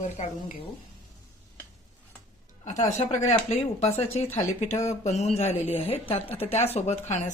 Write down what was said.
वर काढून घेऊ. आता अशा प्रकारे आपली उपासाची थालीपीठं बनवून झालेली आहेत. आता त्यासोबत खाण्यासाठी.